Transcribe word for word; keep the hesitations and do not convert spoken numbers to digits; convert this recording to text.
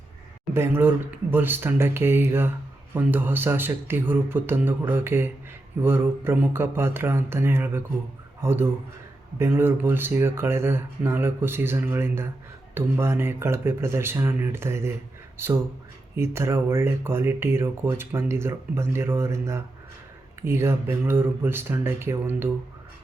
Bengaluru Bulls ತಂಡಕ್ಕೆ ಈಗ ಒಂದು ಹೊಸ ಶಕ್ತಿ, ಹುರುಪು ತಂದುಕೊಡೋಕೆ ಇವರು ಪ್ರಮುಖ ಪಾತ್ರ ಅಂತಲೇ ಹೇಳಬೇಕು. ಹೌದು, ಬೆಂಗಳೂರು ಬುಲ್ಸ್ ಈಗ ಕಳೆದ ನಾಲ್ಕು ಸೀಸನ್ಗಳಿಂದ ತುಂಬಾ ಕಳಪೆ ಪ್ರದರ್ಶನ ನೀಡ್ತಾ ಇದೆ. ಸೊ ಈ ಥರ ಒಳ್ಳೆ ಕ್ವಾಲಿಟಿ ಇರೋ ಕೋಚ್ ಬಂದಿದ್ರು ಬಂದಿರೋದ್ರಿಂದ ಈಗ ಬೆಂಗಳೂರು ಬುಲ್ಸ್ ತಂಡಕ್ಕೆ ಒಂದು.